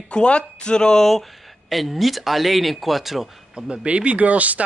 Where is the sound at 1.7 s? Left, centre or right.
Centre.